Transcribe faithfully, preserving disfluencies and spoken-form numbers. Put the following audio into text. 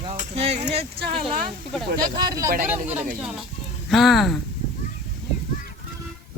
हे हे चहाला त्या खारीला गरम गरम चहा लागतो. हा.